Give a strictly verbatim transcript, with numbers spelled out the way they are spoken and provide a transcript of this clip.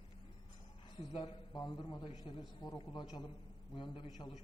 Sizler Bandırma'da işte bir spor okulu açalım, bu yönde bir çalışma.